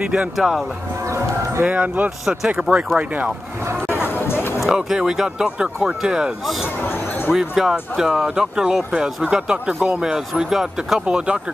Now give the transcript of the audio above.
Dental. And let's take a break right now. Okay, we got Dr. Cortez. We've got Dr. Lopez. We've got Dr. Gomez. We've got a couple of Dr.